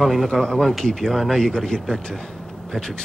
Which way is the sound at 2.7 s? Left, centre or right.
Left.